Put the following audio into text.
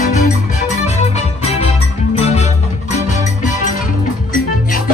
(no speech)